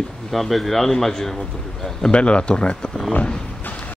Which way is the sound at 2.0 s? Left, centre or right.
Left.